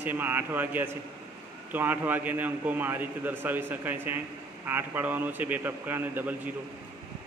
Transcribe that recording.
એમાં 8 વાગ્યા છે, તો 8 વાગ્યાને અંકોમાં આ રીતે દર્શાવી શકાય છે. 8 પાડવાનો છે, બે ટપકા અને 00.